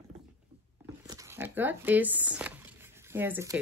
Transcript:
I got this. Here's the case.